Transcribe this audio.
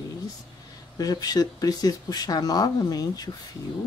Eu já preciso puxar novamente o fio.